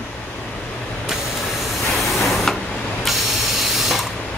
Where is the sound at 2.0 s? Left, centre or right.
Centre.